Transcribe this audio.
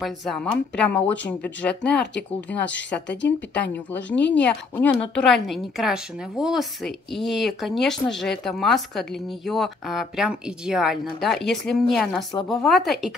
бальзамом. Прямо очень бюджетная, артикул 1261, питание, увлажнение. У нее натуральные некрашенные волосы, и, конечно же, эта маска для нее прям идеальна, да. Если мне она слабовата, и